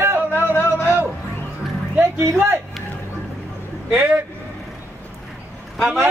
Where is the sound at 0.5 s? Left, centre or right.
Left.